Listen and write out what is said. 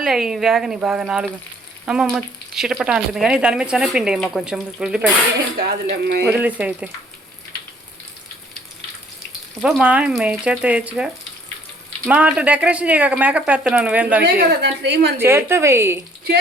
ఈ వేగని బాగా నాలుగు. అమ్మమ్మ చిటపట అంటుంది కానీ దాని మీద శనగపిండి ఏమో కొంచెం ఉల్లిపాయ. ఏం కాదులే అమ్మాయి. వదిలేసి అయితే. అబ్బా మా అమ్మే చేత వేయచ్చుగా. మా అటు డెకరేషన్ చేయక మేకప్ వేస్తున్నావు నువ్వేం దానికి? నువ్వే కదా దాంట్లో ఏమంది? చేత్తో వెయ్యి.